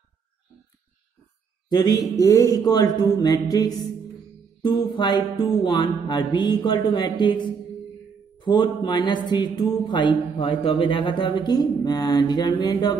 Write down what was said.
যদি A equal to matrix 2 5 2 1 R B equal to matrix 4 -3 2 5 হয়, তবে দেখাতে হবে কি ডিটারমিনেন্ট অফ।